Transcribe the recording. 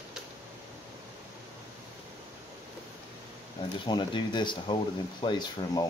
I just want to do this to hold it in place for a moment.